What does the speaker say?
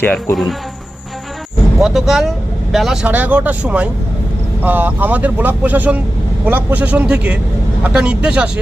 Share করুন। গতকাল বেলা 11:30টার সময় আমাদের ব্লক প্রশাসন থেকে একটা নির্দেশ আসে।